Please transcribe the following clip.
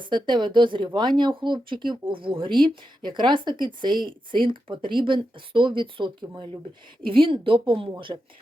Статеве дозрівання у хлопчиків в угрі, якраз таки цей цинк потрібен 100%, мої любі. І він допоможе.